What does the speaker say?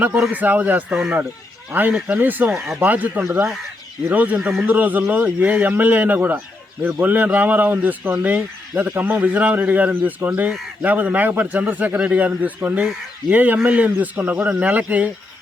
కొరకు సేవ చేస్తూ ఉన్నాడు. ఆయన కనీసం ఆ బాధ్యత ఉండదా? ఈరోజు ఇంత ముందు రోజుల్లో ఏ ఎమ్మెల్యే అయినా కూడా మీరు బొల్లినేని రామారావుని తీసుకోండి, లేదా కంభం విజయరామిరెడ్డి గారిని తీసుకోండి, లేకపోతే మేకపాటి చంద్రశేఖర్ రెడ్డి గారిని తీసుకోండి, ఏ ఎమ్మెల్యేని తీసుకున్నా కూడా నెలకి